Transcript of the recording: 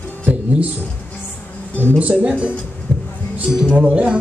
Permiso. Él no se mete si tú no lo dejas.